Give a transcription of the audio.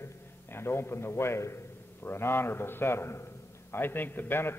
And open the way for an honorable settlement. I think the benefit.